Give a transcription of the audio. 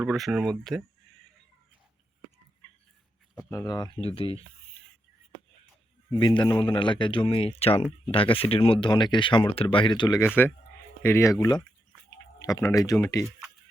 কর্পোরেশনের মধ্যে। আপনারা যদি বিন্দানের মতন এলাকায় জমি চান, ঢাকা সিটির মধ্যে অনেকের সামর্থ্যের বাইরে চলে গেছে এরিয়াগুলো, আপনারা এই জমিটি।